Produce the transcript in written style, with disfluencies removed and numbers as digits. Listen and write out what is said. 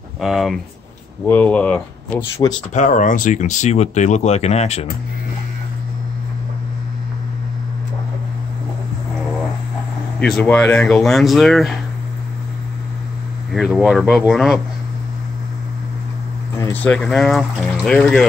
We'll switch the power on so you can see what they look like in action. We'll use the wide angle lens there. You hear the water bubbling up. Any second now, and there we go.